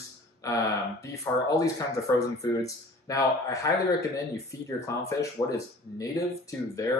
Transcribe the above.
beef heart, all these kinds of frozen foods. Now, I highly recommend you feed your clownfish what is native to their